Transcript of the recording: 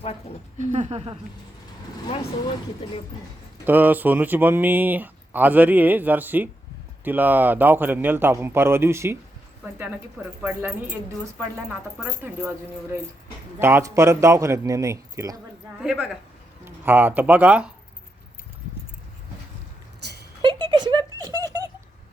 पाहते ना. माणसं ओळखीत लेकरू. तर सोनूची मम्मी आजारी आहे जरशी, तिला दवाखान्यात नेलं आपण परवा दिवशी. पण त्यांना की फरक पडला नाही, एक दिवस पडला ना, आता परत थंडी वाजून येऊ राहील. तर आज परत दवाखान्यात ने नाही तिला. हे बघा. हा, तर बघा. कशी.